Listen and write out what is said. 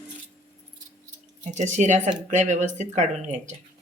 ह्याच्या शिरा सगळ्या व्यवस्थित काढून घ्यायच्या.